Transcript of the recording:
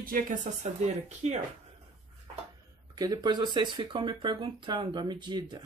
Medir aqui essa assadeira aqui, ó. Porque depois vocês ficam me perguntando a medida.